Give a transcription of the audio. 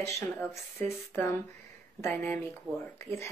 Of system dynamic work. It